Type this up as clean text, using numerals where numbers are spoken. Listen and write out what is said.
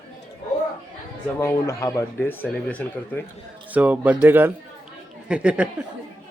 जमा होऊन हा बर्थडे सेलिब्रेशन करतोय. So birthday girl.